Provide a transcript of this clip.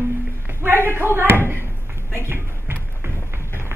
Wear your coat. Thank you.